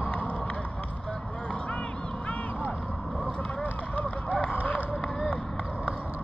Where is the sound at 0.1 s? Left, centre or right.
Left.